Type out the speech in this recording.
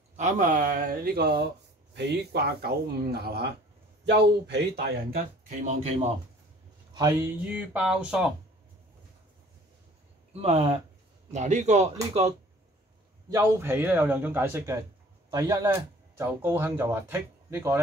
咁啊，呢個否卦九五爻嚇，憂否大人吉，期望期望，係於包喪。咁啊，嗱，呢個憂否咧有兩種解釋嘅。第一咧就高亨就話剔呢個咧。